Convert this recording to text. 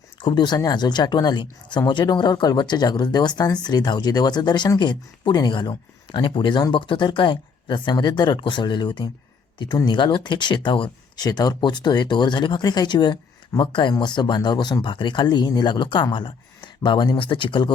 खूप दिवसांनी आजोलची आठवण आली. समोरच्या डोंगरावर कळबटचं जागृत देवस्थान श्री धावजी देवाचं दर्शन घेत पुढे निघालो आणि पुढे जाऊन बघतो तर काय, रस्त्यामध्ये दरड कोसळलेली होती. तिथून निघालो थेट शेतावर. शेतावर पोचतोय तोवर झाली भाकरी खायची वेळ. मग काय, मस्त बांधावर बसून भाकरी खाल्ली आणि लागलो कामाला. बाबांनी मस्त चिखल.